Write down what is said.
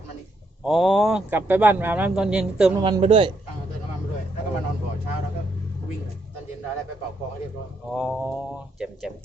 มานี่ อ๋อ กลับไปบ้านอาบน้ำตอนเย็นเติมน้ำมันไปด้วย เติมน้ำมันไปด้วย แล้วก็มานอนบ่อเช้าแล้วก็วิ่งตอนเย็นเราได้ไปเป่ากองให้เรียบร้อย อ๋อแจ่มแจ่ม.